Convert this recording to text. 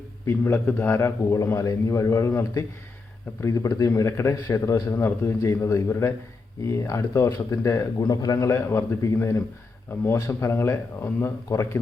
പിൻവിളക്ക്, ധാര, കൂവളമാല എന്നീ വഴിപാടുകൾ നടത്തി പ്രീതിപ്പെടുത്തുകയും ഇടയ്ക്കിടെ ക്ഷേത്രദർശനം നടത്തുകയും ചെയ്യുന്നത് ഇവരുടെ ഈ അടുത്ത വർഷത്തിന്റെ ഗുണഫലങ്ങളെ വർദ്ധിപ്പിക്കുന്നതിനും മോശം ഫലങ്ങളെ ഒന്ന് കുറയ്ക്കുന്നതിനും.